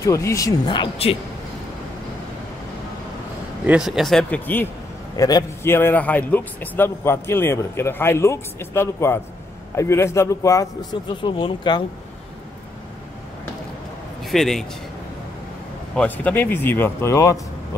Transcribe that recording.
Original, tchê. Essa época aqui era a época que ela era Hilux SW4. Quem lembra? Que era Hilux SW4. Aí virou SW4 e se transformou num carro diferente. Ó, esse aqui tá bem visível, ó. Toyota.